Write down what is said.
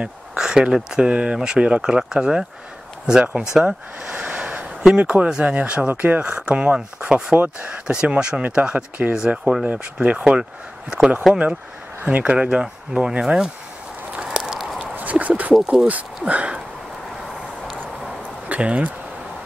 תכלת, משהו ירקרק כזה, זה החומצה. אם מכל זה אני עכשיו לוקח, כמובן, כפפות, תשימו משהו מתחת כי זה יכול פשוט לאכול את כל החומר. אני כרגע, בואו נראה, נעשה קצת פוקוס. כן.